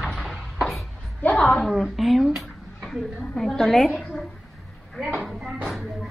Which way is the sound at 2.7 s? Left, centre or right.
Centre.